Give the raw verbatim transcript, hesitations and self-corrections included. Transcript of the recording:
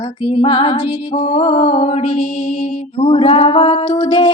भक्ती माझी थोडी. पुरावा तू दे.